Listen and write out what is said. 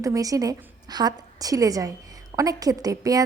মেশিনে হাত ছিলে যায় অনেক ক্ষেত্রে। পেঁয়াজ।